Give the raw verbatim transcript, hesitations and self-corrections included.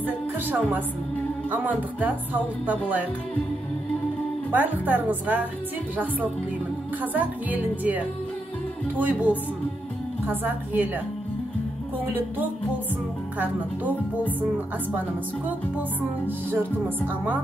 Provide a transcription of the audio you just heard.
Кір шалмасын, амандықта, саулықта болайық. Барлықтарыңызға тек жақсылық тілеймін. Қазақ елінде той болсын, қазақ елі көңілі тоқ болсын, қарны тоқ болсын, аспанымыз көк болсын, жұртымыз аман.